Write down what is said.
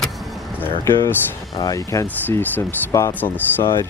There it goes. You can see some spots on the side.